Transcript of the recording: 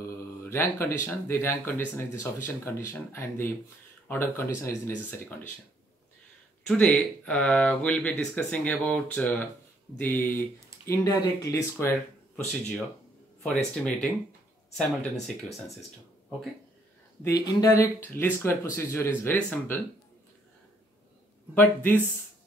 Rank condition. The rank condition is the sufficient condition and the order condition is the necessary condition. Today we'll be discussing about the indirect least square procedure for estimating simultaneous equation system. Okay, the indirect least square procedure is very simple, but this